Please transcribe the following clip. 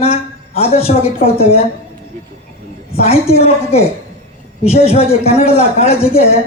ಆದರ್ಶವಾಗಿ ಇಟ್ಕೊಳ್ತೇವೆ. ಸಾಹಿತ್ಯ ಲೋಕಕ್ಕೆ, ವಿಶೇಷವಾಗಿ ಕನ್ನಡದ ಕಾಳಜಿಗೆ.